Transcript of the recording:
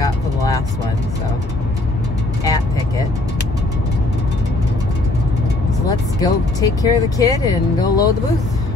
Got for the last one, so at Pickett. So let's go take care of the kid and go load the booth.